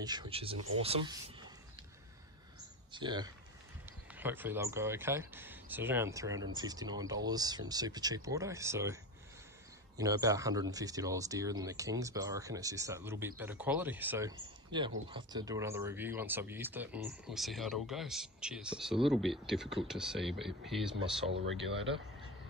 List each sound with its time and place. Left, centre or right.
0.0 s speech: centre
2.9 s speech: centre
9.9 s speech: centre
21.3 s speech: right